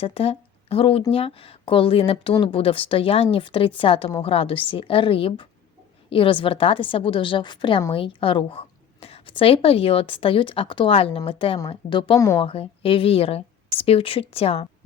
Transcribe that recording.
Грудня, коли Нептун буде в стоянні в 30 градусі Риб і розвертатися буде вже в прямий рух. В цей період стають актуальними теми допомоги, віри, співчуття.